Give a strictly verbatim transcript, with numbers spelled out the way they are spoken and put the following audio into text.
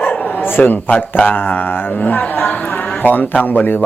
ซึ่งภัตตาหาร พร้อมทั้งบริว